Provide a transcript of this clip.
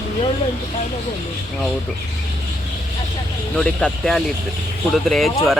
7-8 ಕಾಯಿಲೆಗಳು. ಹೌದು ನೋಡಿ, ಕತ್ತೆ ಹಾಲಿದ್ದು ಕುಡಿದ್ರೆ ಜ್ವರ.